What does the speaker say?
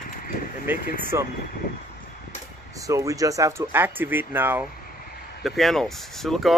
They're making some. So we just have to activate now the panels. So look at